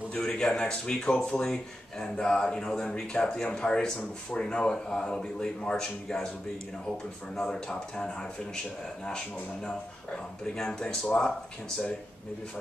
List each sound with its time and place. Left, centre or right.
0.1 s speech: centre
7.3 s speech: centre
10.4 s speech: centre